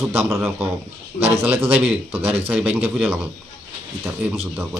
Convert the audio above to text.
শুদ্ধ আমরা গাড়ি চালাইতে যাবি তো গাড়ি চালি বাইকে ফিরে এলাম, এটা এরকম শুদ্ধ।